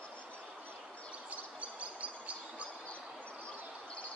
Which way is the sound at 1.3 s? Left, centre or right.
Right.